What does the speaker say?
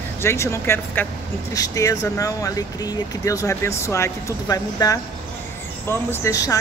Gente, eu não quero ficar com tristeza, não, alegria, que Deus vai abençoar, que tudo vai mudar. Vamos deixar.